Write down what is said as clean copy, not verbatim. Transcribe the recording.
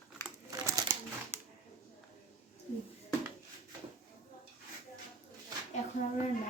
এখন আমরা।